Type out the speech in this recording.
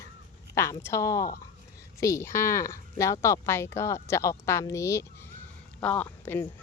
3 ช่อ 4 5 แล้วต่อไปก็จะออกตามนี้ ก็เป็น